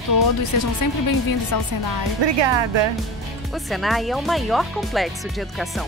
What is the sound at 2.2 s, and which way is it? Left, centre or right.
Speech, right.